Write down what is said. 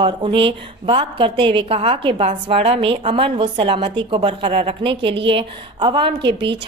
और उन्हें बात करते हुए कहा कि बांसवाड़ा में अमन व सलामती को बरकरार रखने के लिए अवाम के बीच।